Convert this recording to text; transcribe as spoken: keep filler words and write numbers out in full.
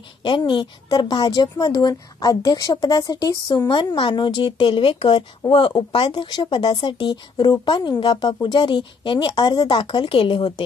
यांनी, तर भाजपमधून अध्यक्षपदासाठी सुमन मानोजी तेलवेकर व उपाध्यक्षपदासाठी रूपा निंगाप्पा पुजारी यांनी अर्ज दाखल केले होते.